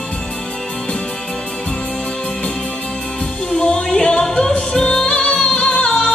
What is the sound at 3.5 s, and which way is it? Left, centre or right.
Music, left.